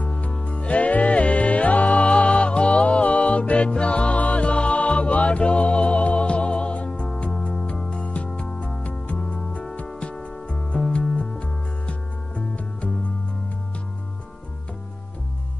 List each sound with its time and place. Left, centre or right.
0.1 s music: left
7.9 s music: left
8.3 s music: centre
8.8 s music: left